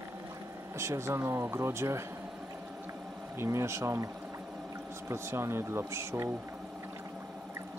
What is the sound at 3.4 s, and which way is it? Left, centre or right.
Speech, right.